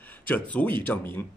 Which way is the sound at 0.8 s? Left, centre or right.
Left.